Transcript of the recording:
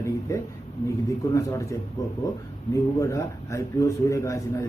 అడిగితే నీకు దిక్కున్న చోట చెప్పుకోకు. నువ్వు కూడా ఐపీఓ సూర్యకాశీనాథ్.